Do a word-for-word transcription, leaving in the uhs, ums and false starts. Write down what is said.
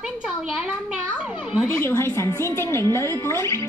邊做嘢啦，喵。我都要去神仙精靈旅館。